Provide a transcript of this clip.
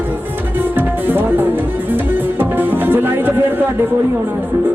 بہت آ گئے۔ جولائی چ فیر تہاڈے کول ہی آؤنا سی۔